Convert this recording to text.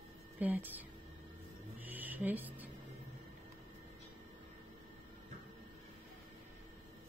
5, 6.